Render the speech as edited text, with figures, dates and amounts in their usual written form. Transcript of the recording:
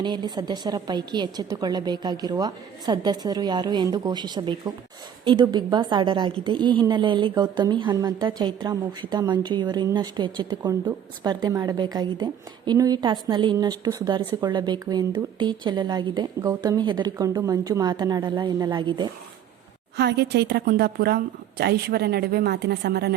ಮನೆಯಲ್ಲಿ ಸದಸ್ಯರ ಪೈಕಿ ಎಚ್ಚೆತ್ತುಕೊಳ್ಳಬೇಕಾಗಿರುವ ಸದಸ್ಯರು ಯಾರು ಎಂದು ಘೋಷಿಸಬೇಕು. ಇದು big boss order ಆಗಿದೆ. ಈ ಹಿನ್ನೆಲೆಯಲ್ಲಿ ಗೌತಮಿ, ಹನುಮಂತ, ಚೈತ್ರಾ, ಮೋಕ್ಷಿತಾ, ಮಂಜು ಇವರು ಇನ್ನಷ್ಟು ಎಚ್ಚೆತ್ತುಕೊಂಡು ಸ್ಪರ್ಧೆ ಮಾಡಬೇಕಾಗಿದೆ. ಇನ್ನು ಈ ಟಾಸ್ಕ್ನಲ್ಲಿ ಇನ್ನಷ್ಟು ಸುಧಾರಿಸಿಕೊಳ್ಳಬೇಕು ಎಂದು ಟೀ ಚೆಲ್ಲಲಾಗಿದೆ. ಗೌತಮಿ ಹೆದರಿಕೊಂಡು ಮಂಜು ಮಾತನಾಡಲ್ಲ ಎನ್ನಲಾಗಿದೆ. ಹಾಗೆ ಚೈತ್ರಾ ಕುಂದಾಪುರ, ಐಶ್ವರ್ಯ ನಡುವೆ ಮಾತಿನ ಸಮರ.